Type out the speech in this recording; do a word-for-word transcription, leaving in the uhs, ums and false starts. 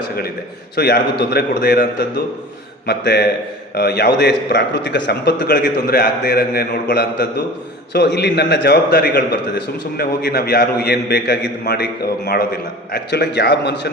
ಅವಕಾಶಗಳಿದೆ. So ಯಾರಿಗೂ ತೊಂದರೆ ಕೊಡದೇ ಇರೋಂಥದ್ದು, ಮತ್ತು ಯಾವುದೇ ಪ್ರಾಕೃತಿಕ ಸಂಪತ್ತುಗಳಿಗೆ ತೊಂದರೆ ಆಗದೇ ಇರೋಂಗೆ ನೋಡ್ಕೊಳ್ಳೋಂಥದ್ದು. ಸೊ ಇಲ್ಲಿ ನನ್ನ ಜವಾಬ್ದಾರಿಗಳು ಬರ್ತದೆ. ಸುಮ್ಮ ಸುಮ್ಮನೆ ಹೋಗಿ ನಾವು ಯಾರು ಏನು ಬೇಕಾಗಿದ್ದು ಮಾಡಿ ಮಾಡೋದಿಲ್ಲ. ಆ್ಯಕ್ಚುಲಾಗಿ ಯಾವ ಮನುಷ್ಯನು.